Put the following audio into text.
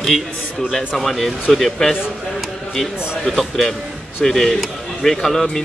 Gates to let someone in, so they press gates to talk to them. So if they red color means